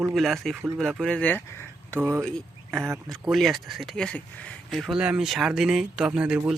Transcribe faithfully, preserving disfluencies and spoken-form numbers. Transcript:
ফুলগুলো আছে, এই ফুলগুলা পড়ে যায়, তো আপনার কলি আসতেছে, ঠিক আছে। এর ফলে আমি সার দিই নেই, তো আপনাদের বল।